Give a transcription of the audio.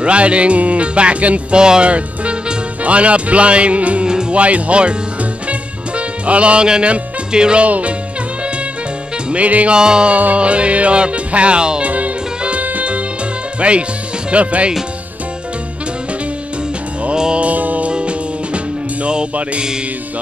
Riding back and forth on a blind white horse along an empty road, meeting all your pals face to face. Oh, nobody's